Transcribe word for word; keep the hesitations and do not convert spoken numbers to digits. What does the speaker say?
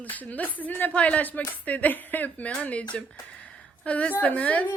Açılışını da sizinle paylaşmak istedim. Öpme anneciğim. Hazırsanız.